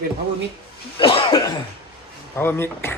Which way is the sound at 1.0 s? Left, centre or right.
Centre.